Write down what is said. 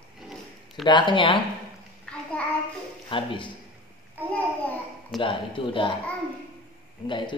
Sudah kenyang? Ada lagi. Habis. Ada. Enggak, itu udah. Enggak, itu.